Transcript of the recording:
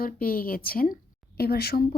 পেয়ে গেছেন। এবার সম্পূর্ণ।